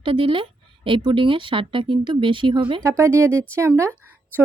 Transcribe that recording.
দিলে এই পুডিংয়ের স্বাদটা কিন্তু বেশি হবে। তারপরে দিয়ে দিচ্ছি আমরা।